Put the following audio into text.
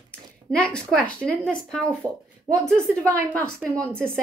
Next question, isn't this powerful? What does the Divine Masculine want to say?